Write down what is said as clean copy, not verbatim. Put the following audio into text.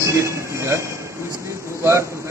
Create की जाए, तो इसलिए दो बार जो है।